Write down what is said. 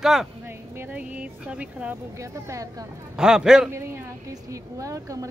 का? नहीं, मेरा ये हिस्सा भी खराब हो गया था पैर का। हाँ, फिर? मेरे यहाँ के ठीक हुआ और कमर।